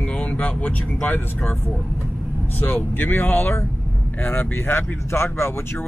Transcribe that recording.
Going about what you can buy this car for. So give me a holler, and I'd be happy to talk about what you're